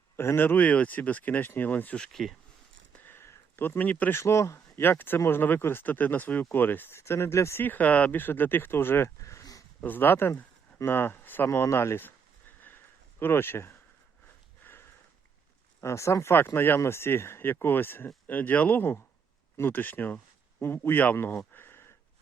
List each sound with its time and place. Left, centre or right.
0.2 s speech: left
2.9 s a sound: left
4.1 s speech: left
4.8 s speech: left
7.6 s speech: left
9.8 s speech: left
12.6 s a sound: left
15.8 s speech: left